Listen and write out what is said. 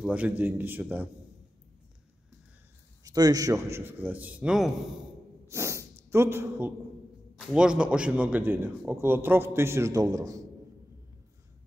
Вложить деньги сюда. Что еще хочу сказать? Ну, тут вложено очень много денег, около 3000 долларов.